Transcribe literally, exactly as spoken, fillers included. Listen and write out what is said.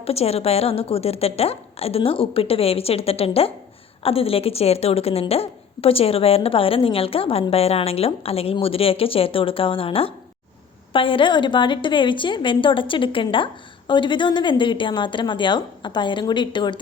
അപ്പോൾ ചെറുപയർ ഒന്ന് കുതിർത്തിട്ട് ഇതൊന്ന് ഉപ്പിട്ട് വേവിച്ചെടുത്തിട്ടുണ്ട്. അത് ഇതിലേക്ക് ചേർത്ത് കൊടുക്കുന്നുണ്ട്. ഇപ്പോൾ ചെറുപയറിന് പകരം നിങ്ങൾക്ക് വൻപയറാണെങ്കിലും അല്ലെങ്കിൽ മുതിരയൊക്കെ ചേർത്ത് കൊടുക്കാവുന്നതാണ്. പയർ ഒരുപാടിട്ട് വേവിച്ച് വെന്തുടച്ചെടുക്കണ്ട, ഒരുവിധം ഒന്ന് വെന്ത് കിട്ടിയാൽ മാത്രം മതിയാവും. ആ പയറും കൂടി ഇട്ട് കൊടുത്ത്.